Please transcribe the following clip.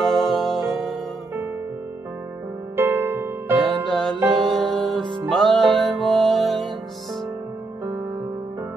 And I lift my voice.